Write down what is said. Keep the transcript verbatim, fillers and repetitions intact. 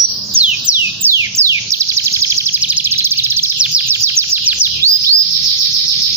(no speech)